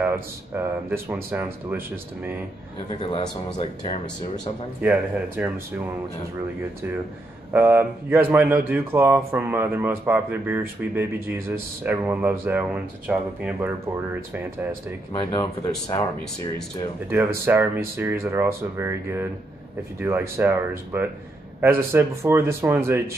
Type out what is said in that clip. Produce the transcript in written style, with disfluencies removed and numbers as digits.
Stouts. This one sounds delicious to me. I think the last one was like tiramisu or something. Yeah, they had a tiramisu one, which was really good too. You guys might know Dewclaw from their most popular beer, Sweet Baby Jesus. Everyone loves that one. It's a chocolate peanut butter porter. It's fantastic. You might know them for their Sour Me series too. They do have a Sour Me series that are also very good if you do like sours. But as I said before, this one's a